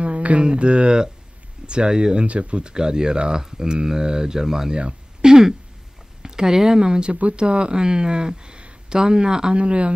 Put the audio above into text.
Când ți-ai început cariera în Germania? Cariera mi-am început-o în toamna anului.